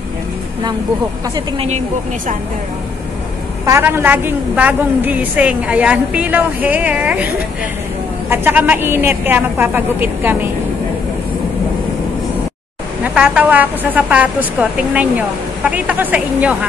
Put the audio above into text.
Ng buhok. Kasi tingnan nyo yung buhok ni Sander. Oh. Parang laging bagong gising. Ayan, pillow hair. At saka mainit, kaya magpapagupit kami. Natatawa ako sa sapatos ko. Tingnan nyo. Pakita ko sa inyo, ha.